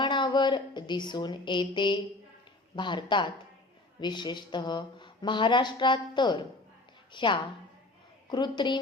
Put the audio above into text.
प्रमाणावर दिसून येते. भारतात, विशेषतः महाराष्ट्रात तर ह्या कृत्रिम.